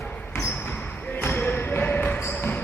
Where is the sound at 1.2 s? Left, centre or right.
Left.